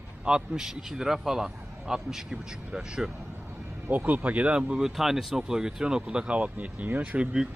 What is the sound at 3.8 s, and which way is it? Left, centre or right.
Speech, right.